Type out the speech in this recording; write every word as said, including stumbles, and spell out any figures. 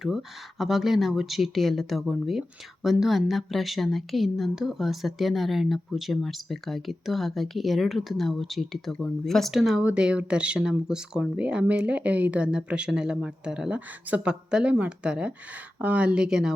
ಆವಾಗಲೇ ನಾವು ಚೀಟಿ ಎಲ್ಲ ತಗೊಂಡ್ವಿ. ಒಂದು ಅನ್ನಪ್ರಾಶನಕ್ಕೆ, ಇನ್ನೊಂದು ಸತ್ಯನಾರಾಯಣ ಪೂಜೆ ಮಾಡಿಸ್ಬೇಕಾಗಿತ್ತು. ಹಾಗಾಗಿ ಎರಡರದ್ದು ನಾವು ಚೀಟಿ ತಗೊಂಡ್ವಿ. ಫಸ್ಟು ನಾವು ದೇವ್ರ ದರ್ಶನ ಮುಗಿಸ್ಕೊಂಡ್ವಿ. ಆಮೇಲೆ ಇದು ಅನ್ನಪ್ರಾಶನ ಎಲ್ಲ ಮಾಡ್ತಾರಲ್ಲ, ಸೊ ಪಕ್ಕದಲ್ಲೇ ಮಾಡ್ತಾರೆ, ಅಲ್ಲಿಗೆ ನಾವು.